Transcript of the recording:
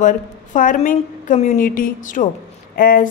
Farming community stop. As.